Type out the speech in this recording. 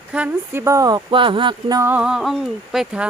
คันสิบอกว่าฮักน้องไปถา